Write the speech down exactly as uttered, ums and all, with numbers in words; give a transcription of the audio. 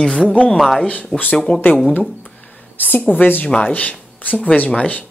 Divulgam mais o seu conteúdo, cinco vezes mais, cinco vezes mais.